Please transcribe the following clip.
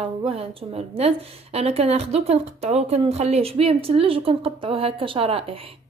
هو ها نتوما البنات، أنا كناخذو كنقطعو كنخليه شوية مثلج وكنقطعو هكا شرائح.